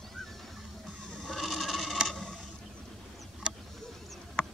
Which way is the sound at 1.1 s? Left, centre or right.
Centre.